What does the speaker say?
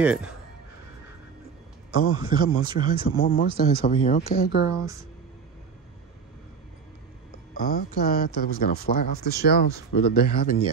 It. Oh, they have Monster Highs, more Monster Highs over here. Okay, girls. Okay, I thought it was gonna fly off the shelves, but they haven't yet.